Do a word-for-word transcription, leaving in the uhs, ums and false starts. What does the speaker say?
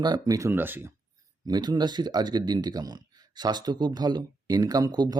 মিথুন রাশি। মিথুন রাশির আজকের দিনটি কেমন? স্বাস্থ্য খুব ভালো, ইনকাম খুব ভালো।